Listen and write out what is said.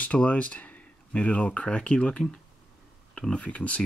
Crystallized, made it all cracky looking. Don't know if you can see